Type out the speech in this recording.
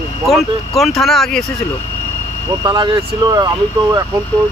কোন কোন থানা আগে এসেছিল? কোন থানা আগে এসেছিলো আমি তো এখন তো।